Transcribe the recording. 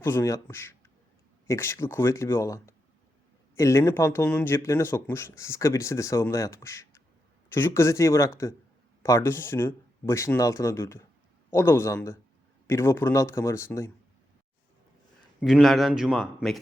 Upuzun yatmış. Yakışıklı kuvvetli bir oğlan. Ellerini pantolonunun ceplerine sokmuş, sıska birisi de sağımda yatmış. Çocuk gazeteyi bıraktı. Pardösüsünü başının altına dürdü. O da uzandı. Bir vapurun alt kamarasındayım. Günlerden cuma.